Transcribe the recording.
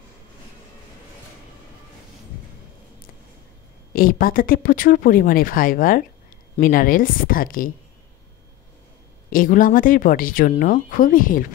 এই পাতাতে প্রচুর পরিমাণে ফাইবার, মিনারেলস থাকে। এগুলো আমাদের বডির জন্য খুবই হেল্পফুল।